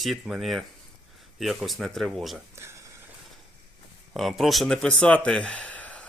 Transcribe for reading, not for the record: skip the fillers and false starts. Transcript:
Сіт мені якось не тривоже. Прошу не писати.